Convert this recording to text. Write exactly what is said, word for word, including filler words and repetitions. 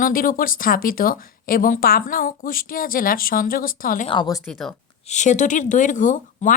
নদীর উপর স্থাপিত এবং পাবনা ও কুষ্টিয়া জেলার সংযোগস্থলে অবস্থিত। সেতুটির দৈর্ঘ্য।